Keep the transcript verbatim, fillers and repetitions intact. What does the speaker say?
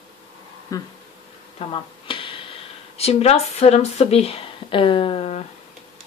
Hı, tamam. Şimdi biraz sarımsı bir e,